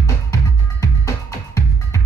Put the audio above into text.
(no speech)